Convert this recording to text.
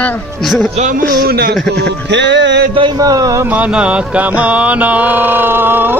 जमुनाको फेदैमा मन कामना।